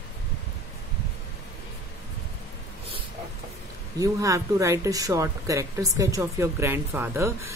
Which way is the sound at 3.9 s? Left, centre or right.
Centre.